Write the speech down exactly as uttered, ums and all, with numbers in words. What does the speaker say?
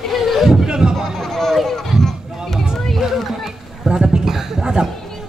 Udah nggak apa-apa. Beradab dikit, beradab.